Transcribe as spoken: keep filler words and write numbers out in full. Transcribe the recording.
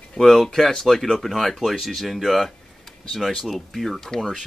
Well, cats like it up in high places, and uh, there's a nice little beer corner.